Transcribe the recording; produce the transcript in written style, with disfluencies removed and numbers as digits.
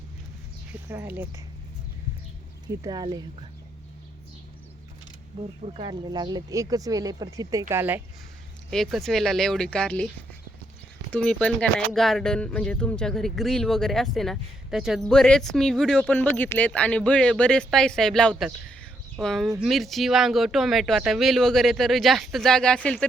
इकडं आलेत, इथं आले हो का, भरपूर कारले लागलेत. एकच वेल आहे, परत इथं एक आलाय. एकच वेलाला एवढी कारली. तुम्ही पण का नाही गार्डन म्हणजे तुमच्या घरी ग्रिल वगैरे असते ना, त्याच्यात बरेच मी व्हिडिओ पण बघितलेत आणि बरेच ताईसाहेब लावतात मिरची, वांग, टोमॅटो. आता वेल वगैरे तर जास्त जागा असेल तर.